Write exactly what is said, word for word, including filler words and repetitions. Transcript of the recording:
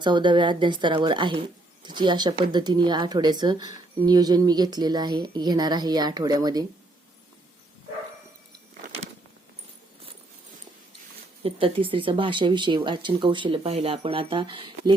चौदाव्या अध्ययन स्तरावर आहे. तिची अशा पद्धतीने या आठवड्याचं नियोजन मी घेतलेलं आहे, घेणार आहे या आठवड्यामध्ये. इयत्ता तिसरीचा भाषाविषयी वाचन कौशल्य पाहिलं आपण. आता.